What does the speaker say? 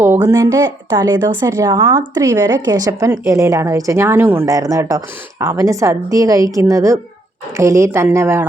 പോകുന്നതിന്റെ തലേദിവസം രാത്രി വരെ കേശപ്പൻ ഇലയിലാണ് കഴിച്ചത്. ഞാനും ഉണ്ടായിരുന്നു കേട്ടോ. അവന് സദ്യ കഴിക്കുന്നത് ഇലയിൽ തന്നെ വേണം.